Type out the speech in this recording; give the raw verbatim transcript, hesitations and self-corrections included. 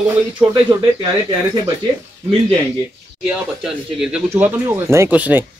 लोगों को ये छोटे छोटे प्यारे प्यारे से बच्चे मिल जाएंगे। क्या बच्चा नीचे गिर गया, कुछ हुआ तो नहीं होगा? नहीं, कुछ नहीं।